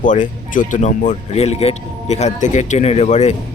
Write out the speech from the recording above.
পরে 14 নম্বর রেলগেট, এখান থেকে ট্রেনের এবারে।